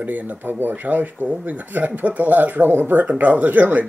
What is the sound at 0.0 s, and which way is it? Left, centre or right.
Speech, right.